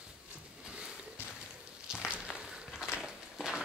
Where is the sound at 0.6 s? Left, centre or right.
Centre.